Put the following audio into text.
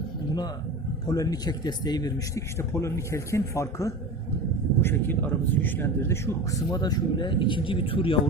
Buna polenli kek desteği vermiştik. İşte polenli kekin farkı bu şekil arımızı güçlendirdi. Şu kısma da şöyle ikinci bir tur yavru.